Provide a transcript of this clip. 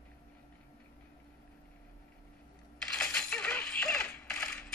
Direct hit!